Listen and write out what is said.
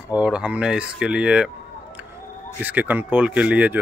और हमने इसके लिए, इसके कंट्रोल के लिए जो।